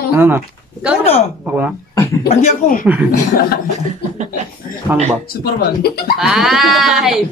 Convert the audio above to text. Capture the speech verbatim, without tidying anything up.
Ano na? Ikaw na. Ako na? Hindi ako. Ano ba? Superman. Five.